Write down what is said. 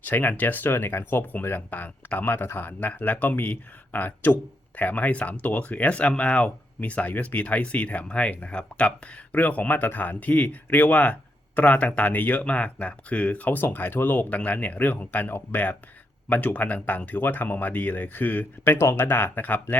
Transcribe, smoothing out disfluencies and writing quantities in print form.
ใช้งาน gesture ในการควบคุมอะไรต่างๆ ตามมาตรฐานนะ และก็มี จุกแถมมาให้ 3 ตัวคือ S M L มีสาย USB Type C แถมให้นะครับ กับเรื่องของมาตรฐานที่เรียกว่าตราต่างๆเนี่ยเยอะมากนะ คือเขาส่งขายทั่วโลกดังนั้นเนี่ยเรื่องของการออกแบบบรรจุภัณฑ์ต่างๆ ถือว่าทำออกมาดีเลย คือเป็นกล่องกระดาษนะครับและ